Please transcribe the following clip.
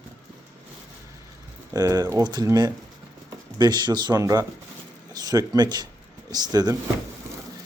O filmi 5 yıl sonra sökmek istedim.